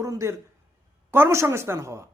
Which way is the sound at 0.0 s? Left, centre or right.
Right.